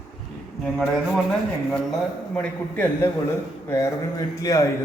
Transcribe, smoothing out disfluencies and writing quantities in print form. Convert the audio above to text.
ഞങ്ങളുടെന്ന് പറഞ്ഞാൽ ഞങ്ങളുടെ മണിക്കുട്ടിയല്ല ഇവള്, വേറൊരു വീട്ടിലെ ആയിരുന്നു.